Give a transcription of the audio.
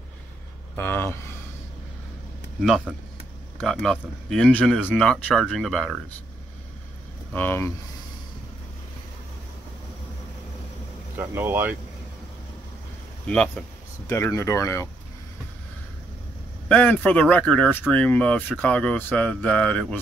Nothing. Got nothing. The engine is not charging the batteries. Got no light. Nothing. It's deader than a doornail. And for the record, Airstream of Chicago said that it was